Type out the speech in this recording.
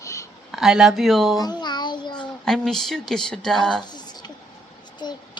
I love you. I miss you, കേശുട്ടാ.